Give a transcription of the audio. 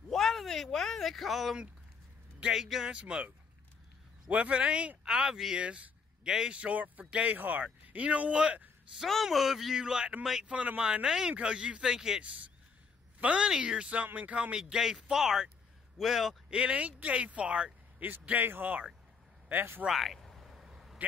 Why do they call them Gay Gunsmoke? Well, if it ain't obvious, gay short for Gayheart. You know what? Some of you like to make fun of my name because you think it's funny or something and call me Gay Fart. Well, it ain't Gay Fart, it's Gayheart. That's right.